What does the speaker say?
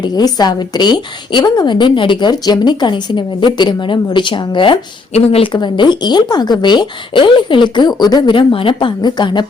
நடிகை சாவித்ரி. இவங்க வந்து நடிகர் ஜெமினி கணேசனை வந்து திருமணம் முடிச்சாங்க. இவங்களுக்கு வந்து இயல்பாகவே ஏழைகளுக்கு உதவுற மனப்பாங்கு காண.